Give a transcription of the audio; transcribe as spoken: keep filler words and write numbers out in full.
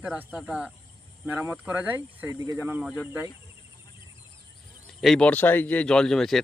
রাস্তাটা মেরামত করা যায় সেই দিকে যেন নজর দেয়। এই বর্ষায় যে জল জমেছে।